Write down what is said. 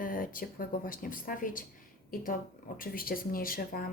ciepłego właśnie wstawić i to oczywiście zmniejszy Wam.